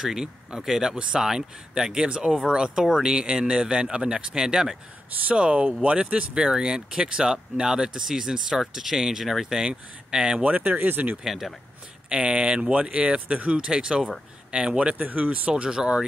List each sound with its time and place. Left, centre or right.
0.0 s speech: centre
10.4 s speech: right
11.2 s speech: centre
12.1 s speech: right
15.5 s speech: centre